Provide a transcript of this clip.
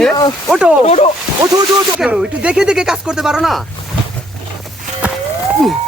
ওঠো ওঠো ওঠো ওঠো ওঠো। কেন একটু দেখে দেখে কাজ করতে পারো না?